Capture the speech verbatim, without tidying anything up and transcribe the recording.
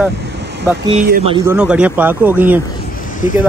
बाकी ये हमारी दोनों गाड़ियाँ पार्क हो गई हैं, ठीक है।